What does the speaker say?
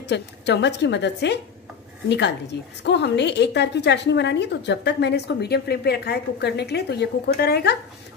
चम्मच की मदद से निकाल लीजिए। इसको हमने एक तार की चाशनी बनानी है, तो जब तक मैंने इसको मीडियम फ्लेम पे रखा है कुक करने के लिए, तो ये कुक होता रहेगा।